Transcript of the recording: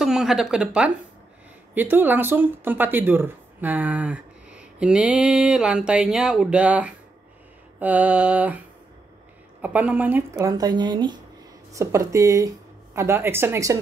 Menghadap ke depan, itu langsung tempat tidur. Nah, ini lantainya udah apa namanya? Lantainya ini seperti ada action-action.